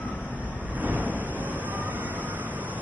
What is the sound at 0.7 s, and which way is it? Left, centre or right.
Vehicle, right.